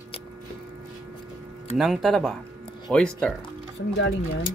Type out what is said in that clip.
Ng talaba. Oyster. Saan galing yan?